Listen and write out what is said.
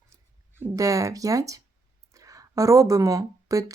9. Робимо петлю.